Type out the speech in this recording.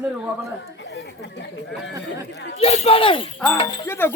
இப்படி இந்த.